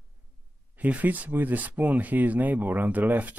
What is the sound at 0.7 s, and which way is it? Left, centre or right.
Speech, right.